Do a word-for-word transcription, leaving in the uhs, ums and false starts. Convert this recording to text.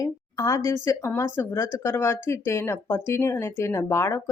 આ દિવસે અમાસ વ્રત કરવાથી તેના પતિને અને તેના બાળક.